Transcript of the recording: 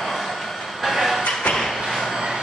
Okay.